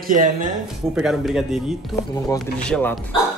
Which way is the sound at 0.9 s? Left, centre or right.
Centre.